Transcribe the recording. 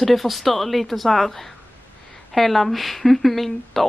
Så det förstör lite så här hela min dag.